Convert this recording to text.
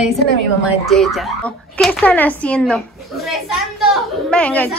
Le dicen a mi mamá Yeya. ¿Qué están haciendo? Rezando. Venga.